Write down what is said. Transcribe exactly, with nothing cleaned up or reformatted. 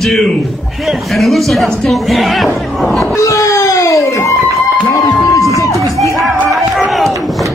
Do. And it looks like it's going loud. Robbie Phoenix is up to the speed.